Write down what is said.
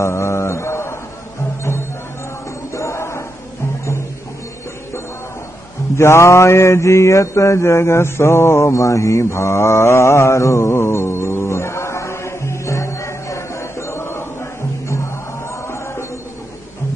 જાય જીયત જગ સો મહી ભારો.